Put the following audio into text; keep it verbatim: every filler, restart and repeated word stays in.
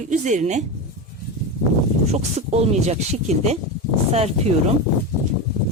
Üzerine çok sık olmayacak şekilde serpiyorum.